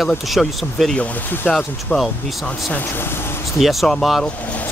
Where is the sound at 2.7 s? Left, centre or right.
Left.